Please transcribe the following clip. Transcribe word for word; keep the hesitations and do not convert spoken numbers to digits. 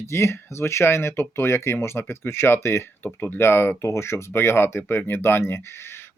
D звичайний, тобто який можна підключати, тобто для того, щоб зберігати певні дані.